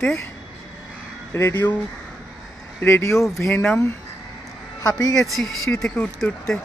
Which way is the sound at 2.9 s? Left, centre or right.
Left.